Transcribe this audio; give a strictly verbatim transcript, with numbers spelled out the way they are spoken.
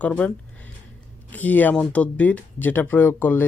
করবেন। কি এমন তদবির যেটা প্রয়োগ করলে?